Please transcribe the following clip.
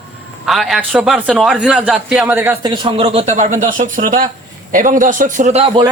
আর 100% original জাতটি আমাদের কাছ থেকে সংগ্রহ করতে পারবেন দর্শক শ্রোতা। এবং দর্শক শ্রোতা বলে।